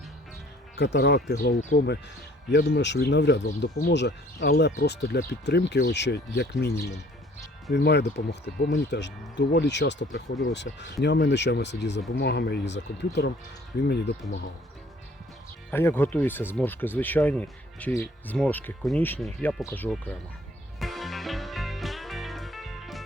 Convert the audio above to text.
Катаракти, глаукоми. Я думаю, що він навряд вам допоможе, але просто для підтримки очей, як мінімум, він має допомогти, бо мені теж доволі часто приходилося днями і ночами сидіти за бумагами і за комп'ютером, він мені допомагав. А як готуються зморшки звичайні чи зморшки конічні, я покажу окремо.